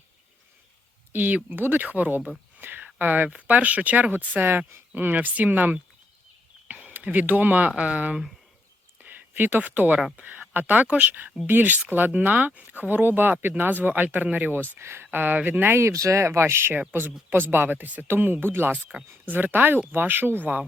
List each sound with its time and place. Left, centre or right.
1.1 s speech: right
2.6 s a sound: right
3.2 s speech: right
4.4 s speech: right
7.7 s speech: right
10.8 s speech: right
11.4 s speech: right
14.8 s speech: right
15.0 s speech: right
15.8 s speech: right
18.7 s speech: centre
19.2 s speech: right